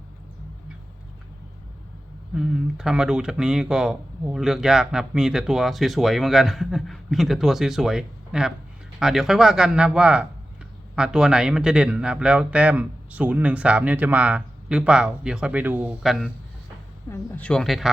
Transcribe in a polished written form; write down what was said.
ถ้ามาดูจากนี้ก็โอ้เลือกยากนะครับ มีแต่ตัวสวยๆเหมือนกัน มีแต่ตัวสวยๆนะครับเดี๋ยวค่อยว่ากันนะครับว่า ตัวไหนมันจะเด่นนะครับ แล้วแต้ม 013 เนี่ยจะมาหรือเปล่า เดี๋ยวค่อยไปดูกัน ช่วงท้ายๆ